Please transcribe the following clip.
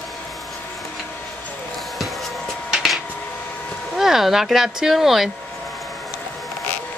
Wow, knocking out 2 in 1.